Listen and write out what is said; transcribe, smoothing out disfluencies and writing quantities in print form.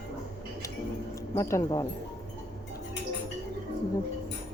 Mutton ball. ಇದು.